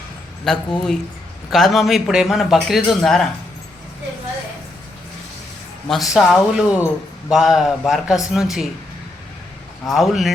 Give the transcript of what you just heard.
నాకు కాదు మమ్మీ, ఇప్పుడు ఏమైనా బక్రీద్ ఉందారా? మస్తు ఆవులు బార్కస్ నుంచి ఆవులు.